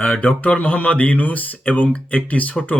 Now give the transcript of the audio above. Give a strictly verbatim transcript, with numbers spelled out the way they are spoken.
Doctor Mohammad Yunus এবং একটি ছোট।